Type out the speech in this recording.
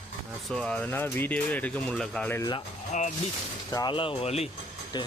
So அதனால் வீடியோவே எடுக்க முடியல காலையிலலாம். அப்படி தலை வலி.